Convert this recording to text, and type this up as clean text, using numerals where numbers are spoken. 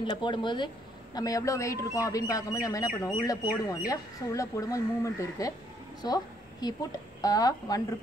போடும்போது நம்ம எவ்வளோ வெயிட் இருக்கோம் அப்படின்னு பார்க்கும்போது நம்ம என்ன பண்ணுவோம்? உள்ளே போடுவோம் இல்லையா? ஸோ உள்ளே போடும்போது மூவ்மெண்ட் இருக்குது. So he put 1.